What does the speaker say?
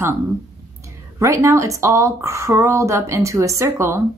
Tongue. Right now it's all curled up into a circle.